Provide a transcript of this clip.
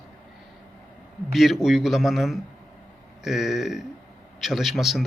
Bir uygulamanın çalışmasında.